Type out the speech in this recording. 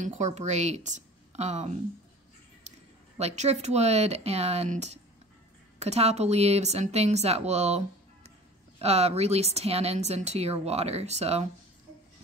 Incorporate like driftwood and catappa leaves and things that will release tannins into your water. So